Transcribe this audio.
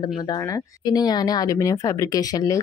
ഇടുന്നതാണ്. പിന്നെ ഞാൻ അലുമിനിയം ഫാബ്രിക്കേഷനിൽ